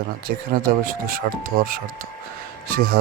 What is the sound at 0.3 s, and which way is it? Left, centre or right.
Speech, right.